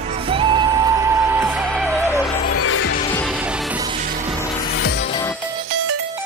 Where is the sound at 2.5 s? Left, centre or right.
Left.